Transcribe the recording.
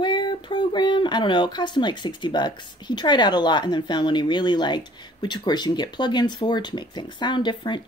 program. I don't know, it cost him like 60 bucks. He tried out a lot and then found one he really liked, which of course you can get plugins for to make things sound different.